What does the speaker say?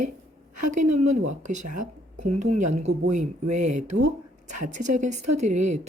학위 논문 워크샵, 공동연구 모임 외에도 자체적인 스터디를